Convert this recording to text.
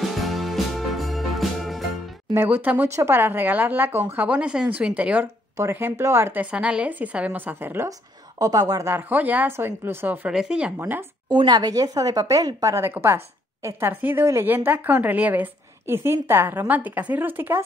Me gusta mucho para regalarla con jabones en su interior, por ejemplo artesanales si sabemos hacerlos, o para guardar joyas o incluso florecillas monas. Una belleza de papel para decoupage, estarcido y leyendas con relieves, y cintas románticas y rústicas.